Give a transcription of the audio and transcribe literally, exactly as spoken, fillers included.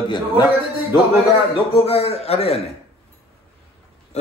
俺が出ていく。どこがどこがあれやねん。